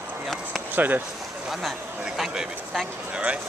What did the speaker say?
Yeah. Sorry, Dave. My man. Let it go, baby. Thank you. All right?